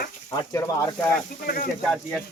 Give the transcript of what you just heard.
800 रुपये, आरका 300, 400.